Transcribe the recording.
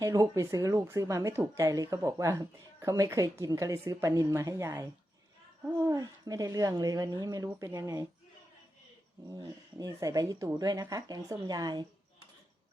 ให้ลูกไปซื้อลูกซื้อมาไม่ถูกใจเลยเขาบอกว่าเขาไม่เคยกินเขาเลยซื้อปลานิลมาให้ยาย โอ้ยไม่ได้เรื่องเลยวันนี้ไม่รู้เป็นยังไง นี่ใส่ใบยี่ตู่ด้วยนะคะ แกงส้มยาย